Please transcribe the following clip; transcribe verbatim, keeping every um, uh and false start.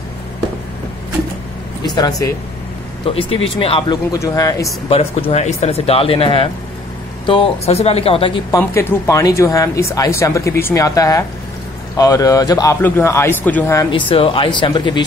इस तरह से। तो इसके बीच में आप लोगों को जो है इस बर्फ़ को जो है इस तरह से डाल देना है। तो सबसे पहले क्या होता है कि पंप के थ्रू पानी जो है इस आइस चैम्बर के बीच में आता है और जब आप लोग जो है आइस को जो है इस आइस चैम्बर के बीच।